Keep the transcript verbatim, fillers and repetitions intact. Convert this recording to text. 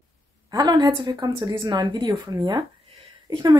Hallo und herzlich willkommen zu diesem neuen Video von mir. Ich nehme